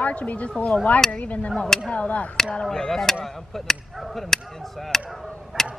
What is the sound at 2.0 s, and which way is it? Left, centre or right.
Speech, left.